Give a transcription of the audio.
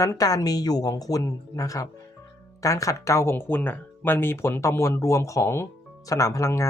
นั้นการมีอยู่ของคุณนะครับ การขัดเกลาของคุณน่ะมันมีผลต่อมวลรวมของสนามพลังงาน